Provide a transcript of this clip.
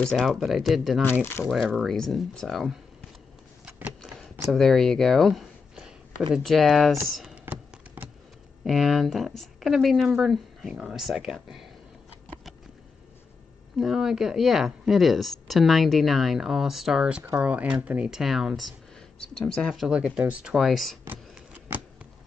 Out, but I did tonight for whatever reason. So there you go for the Jazz. And that's going to be numbered. Hang on a second. No, I got, yeah, it is to 99. All Stars, Karl Anthony Towns. Sometimes I have to look at those twice.